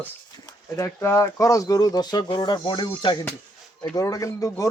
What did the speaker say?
এটা একটা করস গরু দর্শক, গরুটার বডি উঁচা কিন্তু এই গরুটা কিন্তু গরু।